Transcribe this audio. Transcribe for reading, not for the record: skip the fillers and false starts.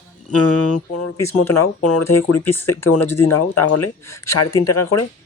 15 piece মতো নাও, 15 থেকে 20 piece কেউ না যদি নাও তাহলে 3.5 টাকা করে।